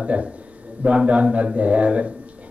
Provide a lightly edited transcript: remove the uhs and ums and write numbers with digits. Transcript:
Bland annat det här.